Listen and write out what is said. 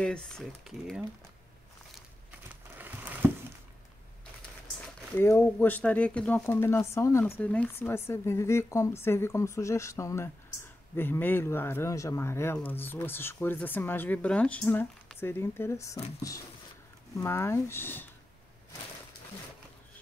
Esse aqui. Eu gostaria aqui de uma combinação, né? Não sei nem se vai servir como sugestão, né? Vermelho, laranja, amarelo, azul, essas cores assim mais vibrantes, né? Seria interessante. Mas